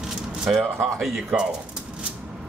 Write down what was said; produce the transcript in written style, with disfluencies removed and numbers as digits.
How you call them.